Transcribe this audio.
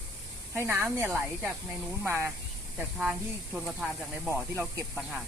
ให้น้ำเนี่ยไหลจากในนู้นมาจากทางที่ชลประทานจากในบ่อที่เราเก็บต่างหาก